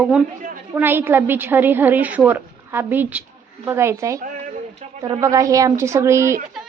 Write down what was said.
बघून पुन्हा इथला बीच हरिहरेश्वर हा बीच बघायचा आहे. तर बघा, हे आमची सगळी.